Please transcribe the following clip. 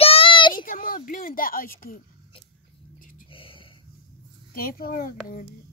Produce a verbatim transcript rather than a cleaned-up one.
good. Need some more blue in that ice cream. Can you put more blue in it?